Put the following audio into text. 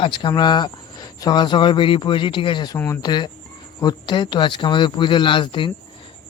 আজকে আমরা সকাল সকাল বেরিয়ে পড়েছি, ঠিক আছে, সমুদ্রে ঘুরতে। তো আজকে আমাদের পুরীতে লাস্ট দিন।